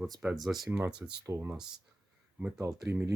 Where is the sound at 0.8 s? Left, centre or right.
Right.